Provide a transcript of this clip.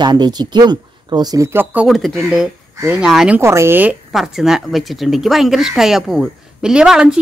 ശാന്തേച്ചിക്കും റോസിലിക്കും ഒക്കെ കൊടുത്തിട്ടുണ്ട്. ഞാനും കുറേ പറിച്ച് വെച്ചിട്ടുണ്ട്. എനിക്ക് ഭയങ്കര ഇഷ്ടമായി ആ പൂവ്. വലിയ വളം.